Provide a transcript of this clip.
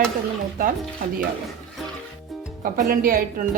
ആയിട്ടൊന്ന് മൂത്താൽ മതിയാകും. കപ്പലണ്ടി ആയിട്ടുണ്ട്.